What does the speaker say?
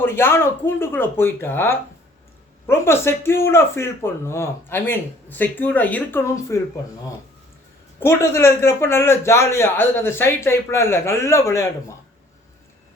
ஒரு யானை கூண்டுக்குள்ளே போயிட்டா ரொம்ப செக்யூர்டாக ஃபீல் பண்ணும். ஐ மீன் செக்யூர்டாக இருக்கணும்னு ஃபீல் பண்ணும். கூட்டத்தில் இருக்கிறப்ப நல்லா ஜாலியாக, அதுக்கு அந்த ஷை டைப்லாம் இல்லை, நல்லா விளையாடுமா.